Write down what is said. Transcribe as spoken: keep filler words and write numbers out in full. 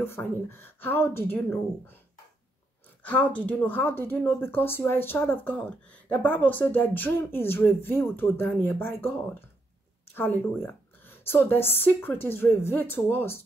Finding? How did you know? How did you know? How did you know? Because you are a child of God. The Bible said that dream is revealed to Daniel by God. Hallelujah. So the secret is revealed to us.